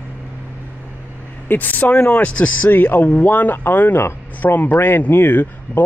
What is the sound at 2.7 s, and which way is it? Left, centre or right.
Speech, left.